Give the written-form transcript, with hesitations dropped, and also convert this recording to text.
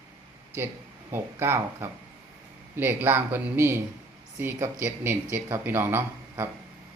769ครับ เลขล่างเพิ่นมี4กับ7เน้น7ครับพี่น้องเนาะครับ